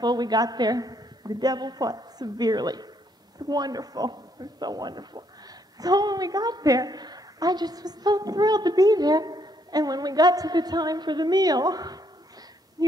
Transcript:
We got there, the devil fought severely. It's wonderful. It was so wonderful. So when we got there, I just was so thrilled to be there. And when we got to the time for the meal,